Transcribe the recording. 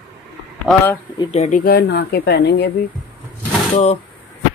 और ये डैडी का नहा के पहनेंगे अभी तो।